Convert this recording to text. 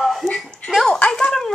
No, I got him.